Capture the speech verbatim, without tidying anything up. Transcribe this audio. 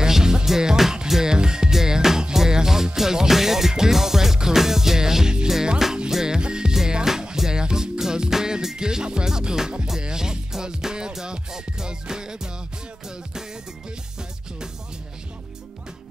Yeah, yeah, yeah, yeah. Cause we're the Get Fresh crew. Yeah, yeah, yeah, yeah, yeah. Cause we're the Get Fresh crew. Yeah. Cause we're the, cause we're the, cause we're the Get Fresh crew. Yeah.